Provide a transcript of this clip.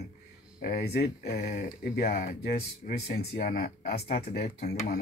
Is it ebia just recent yi ana I started ɛto ndwom?